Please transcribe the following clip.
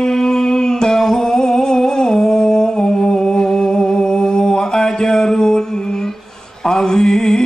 'Indahu ajrun 'azim.